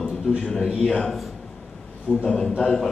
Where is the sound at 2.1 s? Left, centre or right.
Left.